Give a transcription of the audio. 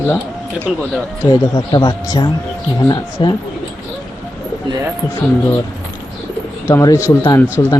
তো এই দেখো একটা বাচ্চা এখানে আছে, খুব সুন্দর। তো আমার ওই সুলতান।